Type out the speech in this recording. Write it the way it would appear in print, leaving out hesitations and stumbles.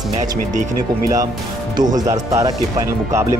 Match में देखने को मिला। 2017 के फाइनल मुकाबले।